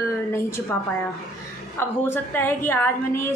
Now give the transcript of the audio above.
नहीं छुपा पाया। अब हो सकता है कि आज मैंने ये